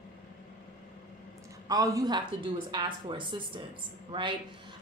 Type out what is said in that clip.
All you have to do is ask for assistance, right?